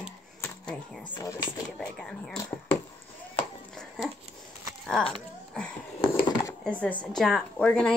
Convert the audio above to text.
Right here, so I'll just stick it back on here. Is this jot organizer.